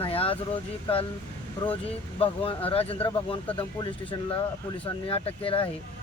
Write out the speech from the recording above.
नाही. आज रोजी, काल रोजी राजेंद्र भगवान कदम पोलीस स्टेशनला पोलिसांनी अटक केलं आहे.